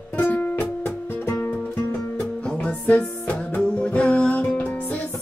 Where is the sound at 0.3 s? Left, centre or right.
Left.